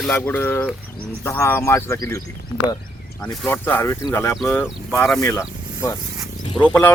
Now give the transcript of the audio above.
लागवड 10 मार्चला केली होती. आणि प्लॉटचं हार्वेस्टिंग झालं आपलं 12 मेला. रोप.